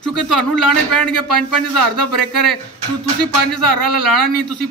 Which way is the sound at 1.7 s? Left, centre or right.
Right.